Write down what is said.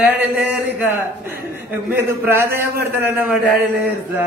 Daddy లేరు, ఇక మీకు ప్రాధాయపడతారన్న మా డాడీ లేరు సార్.